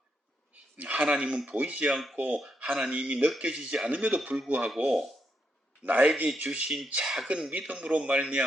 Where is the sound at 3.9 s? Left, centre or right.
Right.